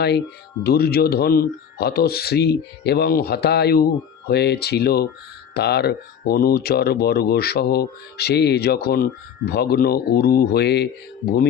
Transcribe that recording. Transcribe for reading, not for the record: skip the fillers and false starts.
দুর্যোধন হতশ্রী এবং হতায়ু হয়েছিল। তার অনুচরবর্গসহ সে যখন ভগ্ন উরু হয়ে ভূমি।